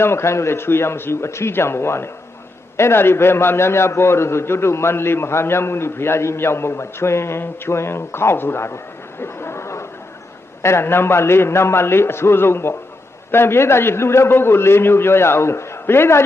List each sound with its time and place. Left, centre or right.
0.0 s a man's voice: left
9.2 s a sound: left
10.6 s a man's voice: left